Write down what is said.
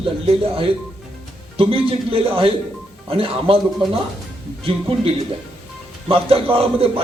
लढलेले आहेत, तुम्ही जिंकलेले आहेत आणि आम्हा लोकांना जिंकून दिलेले आहे. मागच्या काळामध्ये.